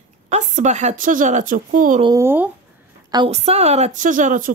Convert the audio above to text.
أصبحت شجرة كورو أو صارت شجرة.